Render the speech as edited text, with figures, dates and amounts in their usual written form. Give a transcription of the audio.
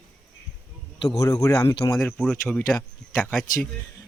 তো ঘুরে ঘুরে আমি তোমাদের পুরো ছবিটা দেখাচ্ছি।